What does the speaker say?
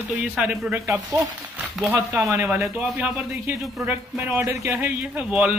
तो ये सारे प्रोडक्ट आपको बहुत काम आने वाले हैं। तो आप यहाँ पर देखिए जो प्रोडक्ट मैंने ऑर्डर किया है ये है।